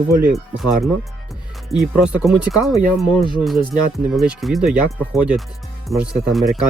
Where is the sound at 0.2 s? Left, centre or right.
Centre.